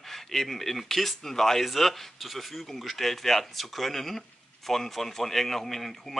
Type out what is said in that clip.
eben in Kistenweise zur Verfügung gestellt werden zu können von irgendeiner